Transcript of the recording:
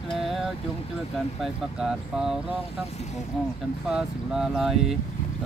แล้วจงช่วยกันไปประกาศเป่าร้องทั้ง16ห้องชั้นฟ้าสุราลัย